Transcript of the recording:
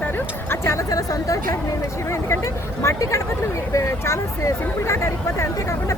అది చాలా చాలా సంతోషకరమైన విషయం. ఎందుకంటే మట్టి గణపతులు చాలా సింపుల్గా కరిగిపోతాయి. అంతేకాకుండా.